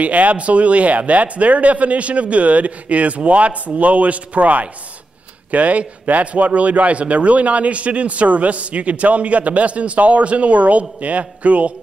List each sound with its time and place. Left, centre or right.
0.0 s speech: right